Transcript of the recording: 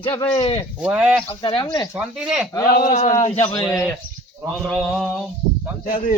છે ભાઈ. ઓય. અત્યારે એમને શાંતિ છે? રામ ભાઈ, રામ રામ. શાંતિ.